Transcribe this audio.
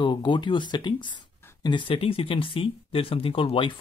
So go to your settings. In the settings, you can see there is something called Wi-Fi.